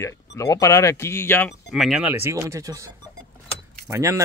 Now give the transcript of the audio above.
Lo voy a parar aquí, ya mañana le sigo, muchachos. Mañana.